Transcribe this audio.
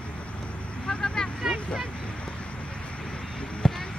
Prøv at være selv.